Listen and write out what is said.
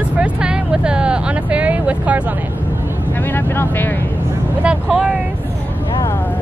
First time on a ferry with cars on it. I mean, I've been on ferries. Without cars? Yeah.